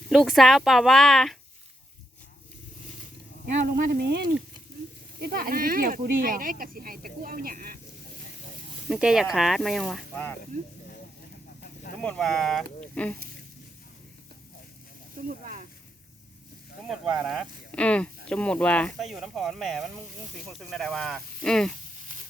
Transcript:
ลูกสาวป้าว่า ยาวลงมาทำไมนี่ ไอ้บ้า อันนี้ไปเกี่ยวผู้เดียว ได้กะสิให้แต่กูเอาหญ้า มันจะอยากขาดมายังวะ ว่า สมมุติว่า สมมุติว่า สมมุติว่านะ สมมุติว่า ไปอยู่นำพ่อนำแม่มัน มึงสิฮู้สึกแนวใดว่า อืม